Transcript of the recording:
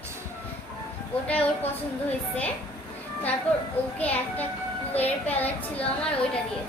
ওটা ওর পছন্দ হয়েছে। তারপর ওকে একটা ক্লের প্যালেট ছিল আমার, ওইটা দিয়েছি।